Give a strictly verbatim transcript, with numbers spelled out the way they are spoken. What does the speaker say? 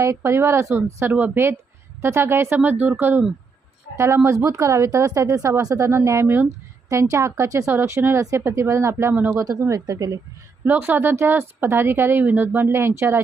एक परिवार असून सर्व भेद तथा गैरसमज दूर करून त्याला मजबूत करावे, तरच त्यातील सभासदांना न्याय मिळून त्यांच्या हक्काचे संरक्षण होईल, असे प्रतिपादन आपल्या मनोगतातून व्यक्त केले. लोकस्वातंत्र्य पदाधिकारी विनोद बंडले यांच्या.